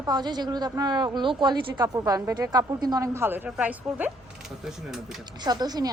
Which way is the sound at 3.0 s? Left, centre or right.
Right.